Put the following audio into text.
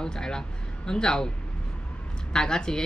仔啦。咁就大家自己。